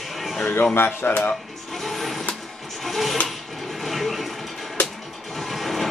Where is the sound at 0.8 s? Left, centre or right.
Left.